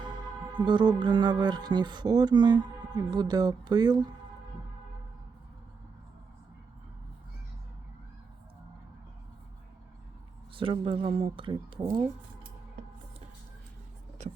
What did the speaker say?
Бо роблю на верхні форми і буде опил. Зробила мокрий пол.